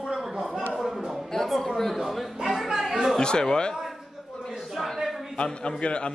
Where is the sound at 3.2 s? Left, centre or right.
Left.